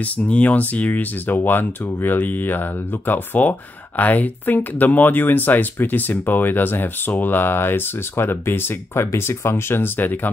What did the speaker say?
This Neon series is the one to really look out for. I think the module inside is pretty simple. It doesn't have solar. It's quite basic functions that it comes.